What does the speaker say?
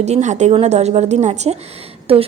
দিন হাতে গোনা 10-12 দিন আছে। তো।